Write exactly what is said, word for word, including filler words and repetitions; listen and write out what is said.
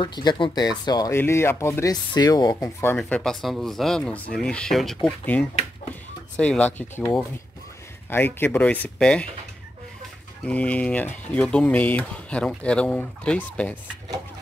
O que que acontece, ó? Ele apodreceu, ó, conforme foi passando os anos, ele encheu de cupim. Sei lá o que que houve. Aí quebrou esse pé e, e o do meio, eram, eram três pés.